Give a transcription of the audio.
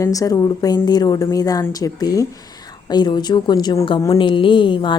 Silencer ఊడిపోయింది road మీద అని చెప్పి ఈరోజు కొంచెం గమ్మునెళ్ళి.